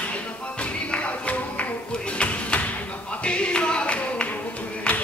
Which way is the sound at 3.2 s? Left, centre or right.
Left.